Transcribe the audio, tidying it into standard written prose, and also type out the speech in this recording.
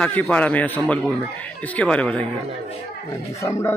साकीपाड़ा में है, संबलपुर में, इसके बारे में बताइए। बिरसा मुंडा।